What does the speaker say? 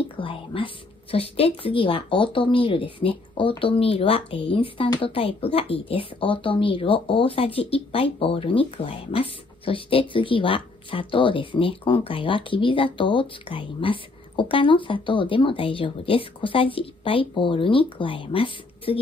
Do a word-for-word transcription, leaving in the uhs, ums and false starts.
加えます。そして次はオートミールですね。オートミールはインスタントタイプがいいです。オートミールを大さじいっぱいボウルに加えます。そして次は砂糖ですね。今回はきび砂糖を使います。他の砂糖でも大丈夫です。小さじいっぱいボウルに加えます。次。